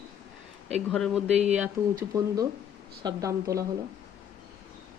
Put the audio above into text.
এই ঘরের মধ্যে এই এত উঁচু পর্যন্ত সব দাম তোলা হলো।